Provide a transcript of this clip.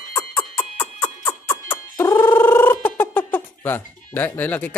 Vâng, đấy, đấy là cái.